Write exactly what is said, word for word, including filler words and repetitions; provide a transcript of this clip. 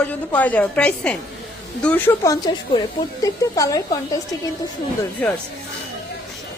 পর্যন্ত পাওয়া যাবে। প্রাইস সেম দুশো পঞ্চাশ করে। প্রত্যেকটা কালার কন্ট্রাস্টই কিন্তু সুন্দর ভিউয়ার্স।